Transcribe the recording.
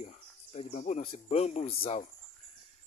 Esse pé de bambu não, esse bambuzal.